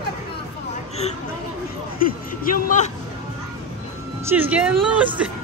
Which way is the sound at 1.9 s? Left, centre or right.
Left.